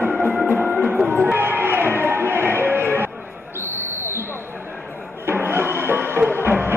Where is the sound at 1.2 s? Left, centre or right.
Right.